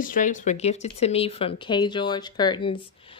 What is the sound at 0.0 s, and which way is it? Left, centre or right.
Speech, left.